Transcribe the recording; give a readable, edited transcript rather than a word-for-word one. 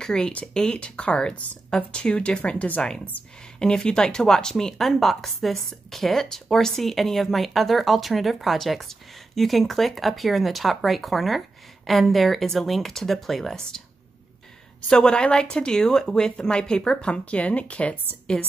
Create 8 cards of 2 different designs. And if you'd like to watch me unbox this kit or see any of my other alternative projects, you can click up here in the top right corner and there is a link to the playlist. So what I like to do with my paper pumpkin kits is